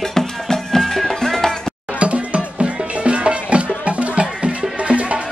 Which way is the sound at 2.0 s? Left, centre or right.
Right.